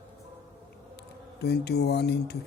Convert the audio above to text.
21 into.